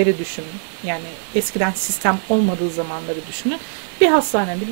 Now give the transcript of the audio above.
Düşünün. Yani eskiden sistem olmadığı zamanları düşünün. Bir hastanede.